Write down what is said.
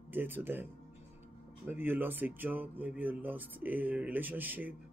dear to them. Maybe you lost a job, maybe you lost a relationship.